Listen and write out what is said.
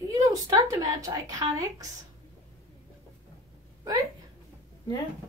You don't start the match, IIconics. Right? Yeah.